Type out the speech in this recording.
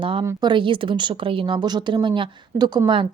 На переїзд в іншу країну або ж отримання документу.